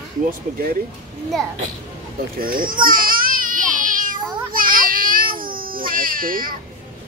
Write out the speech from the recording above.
You want spaghetti? No. Okay. Yes. I want ice cream. You want ice cream?